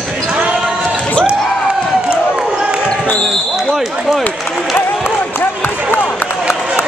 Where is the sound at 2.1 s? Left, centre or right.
Centre.